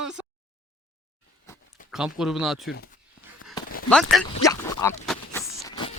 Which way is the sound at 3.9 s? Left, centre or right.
Centre.